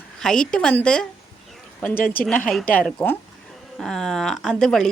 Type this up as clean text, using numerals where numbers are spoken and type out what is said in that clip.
Height வந்து கொஞ்சம் சின்ன ஹைட்டாக இருக்கும். அந்த வழி.